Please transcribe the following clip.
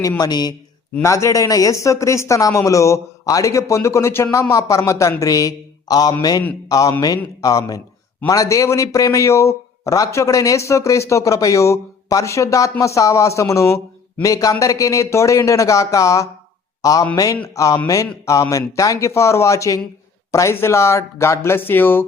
నిమ్మని నజరేయుడైన యేసుక్రీస్తు నామములో అడిగి పొందుకొనుచున్నాం మా పరమ తండ్రి. Amen, amen, amen. మన దేవుని ప్రేమయు రక్షకుడైన యేసుక్రీస్తు కృపయు పరిశుద్ధాత్మ సావాసమును మీకందరికీ తోడయుండునుగాక. Amen, amen, amen. Thank you for watching. Praise Lord. God bless you.